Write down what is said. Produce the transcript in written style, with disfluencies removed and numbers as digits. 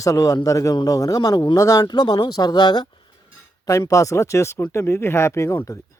అసలు అందరికీ ఉండవు కనుక మనం ఉన్న దాంట్లో మనం సరదాగా టైంపాస్లా చేసుకుంటే మీకు హ్యాపీగా ఉంటుంది.